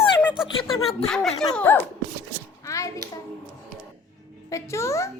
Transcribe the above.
আমাকে খাটাবার ধান্দা। পেঁচু, আয় এদিকে আয়। পেঁচু।